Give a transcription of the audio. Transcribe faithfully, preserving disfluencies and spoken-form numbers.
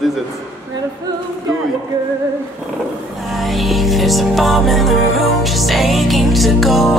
Is het? Naar de film Doei. Kijken. Like there's a bomb in the room, just aching to go.